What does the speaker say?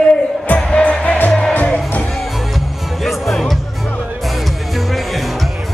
Yes, lite reggae.